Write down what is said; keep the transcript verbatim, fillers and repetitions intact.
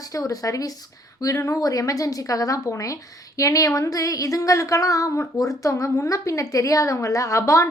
ஒரு சர்வீஸ் விடணும், ஒரு எமர்ஜென்சிக்காக தான் போனேன். என்னைய வந்து இதுங்களுக்கெல்லாம் ஒருத்தவங்க முன்ன பின்ன தெரியாதவங்கள அபான்.